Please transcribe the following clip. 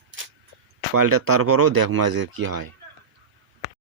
কয়েলটা তারপরেও দেখবো আজকে কি হয়।